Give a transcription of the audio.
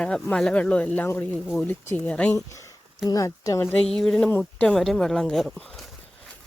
മലവെള്ളവും എല്ലാം കൂടി ഒലിച്ച് ഇറങ്ങി ഇങ്ങ് അറ്റം വരെ, ഈ വീടിന്റെ മുറ്റം വരെ വെള്ളം കയറും.